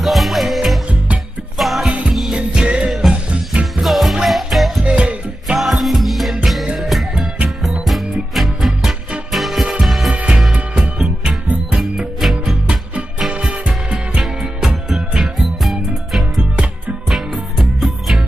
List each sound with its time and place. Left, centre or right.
0.0 s music: centre
0.8 s music: centre
1.6 s music: centre
1.9 s music: centre
3.3 s music: centre
3.8 s music: centre
4.8 s music: centre
5.5 s music: centre
10.1 s music: centre
10.8 s music: centre
11.4 s music: centre
12.2 s music: centre
13.3 s music: centre